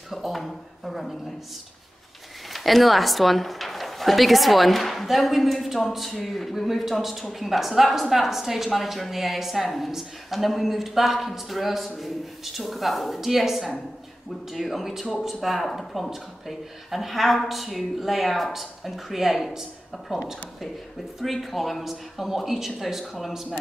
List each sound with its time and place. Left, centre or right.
0.1 s a sound: centre
2.5 s speech: centre
20.1 s speech: centre
21.2 s speech: centre